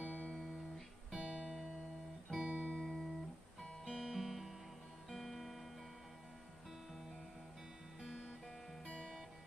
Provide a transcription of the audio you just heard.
(no speech)